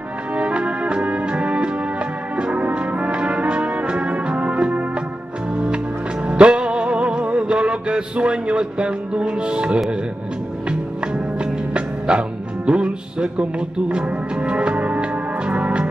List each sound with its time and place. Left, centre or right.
0.3 s music: right
2.3 s brass instrument: right
5.5 s music: right